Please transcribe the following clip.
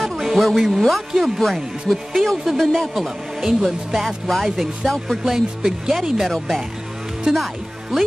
Where we rock your brains with Fields of the Nephilim, England's fast-rising self-proclaimed spaghetti metal band. Tonight, Lee.